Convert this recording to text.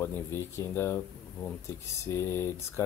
Podem ver que ainda vão ter que ser descartados.